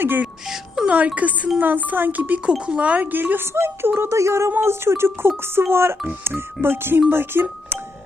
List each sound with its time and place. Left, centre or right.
0.0 s speech: right
0.4 s music: centre
0.9 s speech: right
2.5 s speech: centre; by 7.4 s right